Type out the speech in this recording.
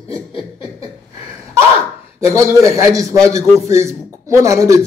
Ah, dem come say make dem carry this magic go Facebook. Make una no dey.